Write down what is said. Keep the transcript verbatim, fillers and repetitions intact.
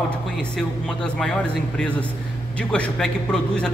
De conhecer uma das maiores empresas de Guaxupé que produz.